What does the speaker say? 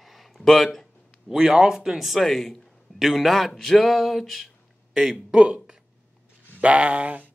But we often say, do not judge a book by